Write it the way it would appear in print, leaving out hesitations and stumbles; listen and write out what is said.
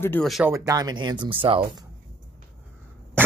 To do a show with Diamond Hands himself.